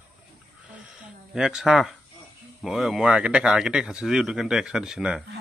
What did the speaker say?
এক চাহ। মই আগতে খাইছো যে, এইটো কাৰণে এক চাহ দিছে না।